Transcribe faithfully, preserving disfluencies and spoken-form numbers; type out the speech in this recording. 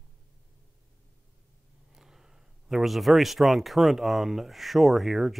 There was a very strong current on shore here.